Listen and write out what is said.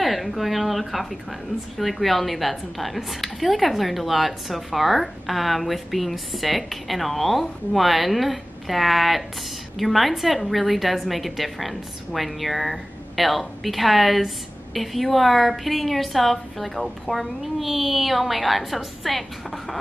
I'm going on a little coffee cleanse. I feel like we all need that sometimes. I feel like I've learned a lot so far with being sick and all. One, that your mindset really does make a difference when you're ill, because if you are pitying yourself, if you're like, oh, poor me, oh my God, I'm so sick.